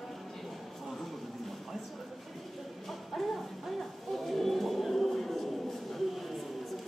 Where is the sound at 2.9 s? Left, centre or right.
Centre.